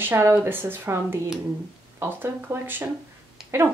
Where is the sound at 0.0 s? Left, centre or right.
Right.